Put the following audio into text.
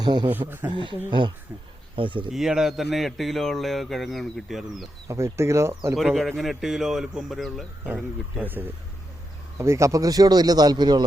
അത് ശരി. ഈയിടെ തന്നെ 8 കിലോ ഉള്ള കിഴങ്ങാണ് കിട്ടിയായിരുന്നല്ലോ. അപ്പോൾ 8 കിലോ ഒരു കിഴങ്ങിന് 8 കിലോ വലുപ്പം വരെയുള്ള കിഴങ്ങ് കിട്ടിയായിരുന്നു. ശരി. അപ്പോൾ ഈ കപ്പ കൃഷിയോട് വലിയ താല്പര്യമുള്ള.